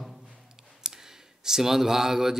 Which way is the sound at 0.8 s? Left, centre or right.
Centre.